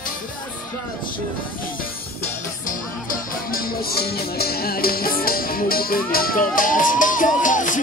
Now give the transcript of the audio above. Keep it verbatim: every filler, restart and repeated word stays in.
Raz, dwa, trzy i parasola. Miłości nie ma granic, mógłbym ją kochać, kochać.